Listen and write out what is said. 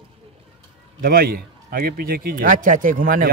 दबाइए, आगे पीछे कीजिए। अच्छा, घुमाने।